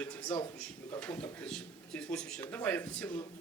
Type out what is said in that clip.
Зайти в зал, включить микрофон, там 38 человек. Давай я все.